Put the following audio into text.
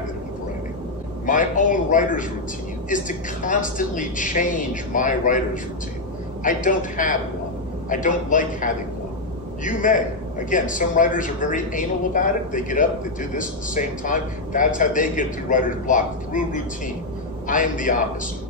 Of writing. My own writer's routine is to constantly change my writer's routine. I don't have one. I don't like having one. You may. Again, some writers are very anal about it. They get up, they do this at the same time. That's how they get through writer's block, through routine. I am the opposite.